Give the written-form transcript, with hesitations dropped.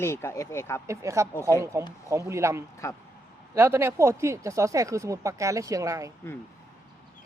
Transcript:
ลีกกับ FA ครับ FA ครับ โอเค ของบุรีรัมย์ ครับ แล้วตอนเนี้ยพวกที่จะสอดแทรกคือสมุทรปราการและเชียงราย อืม